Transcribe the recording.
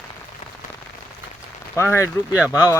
65 રૂપિયા ભાવ.